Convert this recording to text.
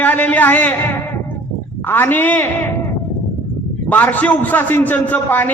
मिळालेली आहे आणि बार्शी उपसा सिंचनचं पाणी.